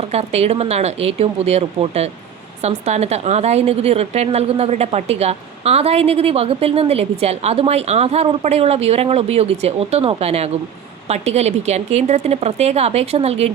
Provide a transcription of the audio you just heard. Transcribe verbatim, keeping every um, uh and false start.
സർക്കാർ തേടുമെന്നാണ് ഏറ്റവും പുതിയ റിപ്പോർട്ട്. സംസ്ഥാനത്ത് ആദായനികുതി റിട്ടേൺ നൽകുന്നവരുടെ പട്ടിക ആദായനികുതി വകുപ്പിൽ നിന്ന് ലഭിച്ചാൽ അതുമായി ആധാർ ഉൾപ്പെടെയുള്ള വിവരങ്ങൾ ഉപയോഗിച്ച് ഒത്തുനോക്കാനാകും. പട്ടിക ലഭിക്കാൻ കേന്ദ്രത്തിന് പ്രത്യേക അപേക്ഷ നൽകേണ്ടി.